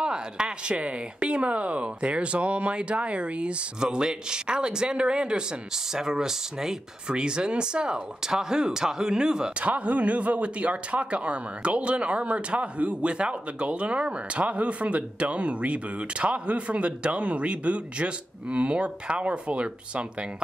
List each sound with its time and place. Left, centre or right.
0.0 s speech: right
9.6 s speech: right